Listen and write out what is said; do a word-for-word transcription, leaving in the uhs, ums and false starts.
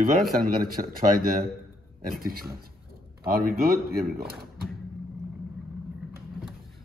Reverse, and we're gonna try the stitchless. Are we good? Here we go.